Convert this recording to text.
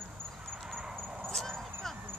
Good Bubbles.